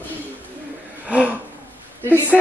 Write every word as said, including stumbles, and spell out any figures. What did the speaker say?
Did you